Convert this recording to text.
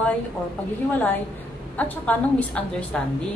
Or paghihiwalay at saka ng misunderstanding.